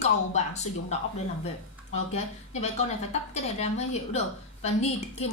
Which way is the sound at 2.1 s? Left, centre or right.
Centre.